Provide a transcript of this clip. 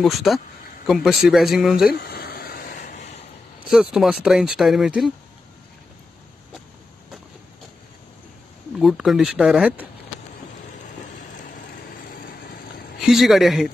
बघू शकता, कंपसची बॅजिंग मिळून जाईल. तसंच तुम्हाला 17 इंच टायर मिळतील. Good condition tyre आहेत. ही जी गाडी आहे.